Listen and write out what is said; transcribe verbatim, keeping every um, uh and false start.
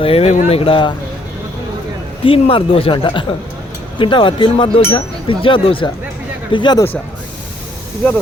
ఏమేమి ఉన్నాయి ఇక్కడ? తీన్మార్ దోశ అంట. తింటావా Teenmar dosa? Pizza dosa, pizza dosa, pizza dosa.